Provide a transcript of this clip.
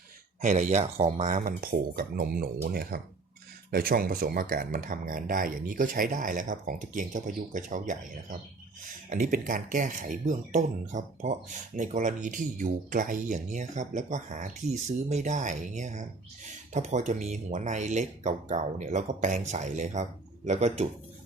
ให้ระยะคอม้ามันโผล่กับนมหนูเนี่ยครับ แล้วช่องผสมอากาศมันทำงานได้อย่างนี้ก็ใช้ได้แล้วครับ ของตะเกียงเจ้าพายุกระเช้าใหญ่นะครับ อันนี้เป็นการแก้ไขเบื้องต้นครับ เพราะในกรณีที่อยู่ไกลอย่างเงี้ยครับ แล้วก็หาที่ซื้อไม่ได้อย่างเงี้ยครับ ถ้าพอจะมีหัวในเล็กเก่าๆเนี่ยเราก็แปลงใส่เลยครับ แล้วก็จุด